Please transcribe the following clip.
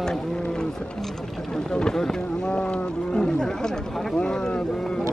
하나, 둘, 셋. 하나, 둘, 셋. 하나, 둘.